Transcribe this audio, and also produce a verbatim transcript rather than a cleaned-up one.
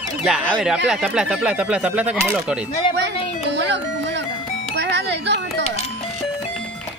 Ya, a ver, aplasta, aplasta, aplasta, aplasta, aplasta como loco ahorita. No le pones como loca, como loca. Puedes darle dos a todas.